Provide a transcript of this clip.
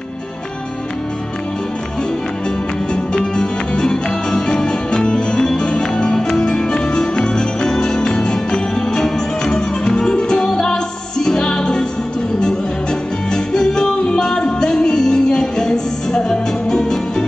Toda a cidade flutua no mar da minha canção.